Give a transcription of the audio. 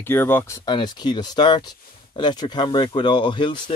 Gearbox and it's keyless start. Electric handbrake with auto hill.